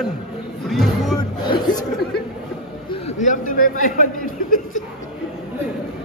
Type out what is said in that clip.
Free food. We have to pay 500.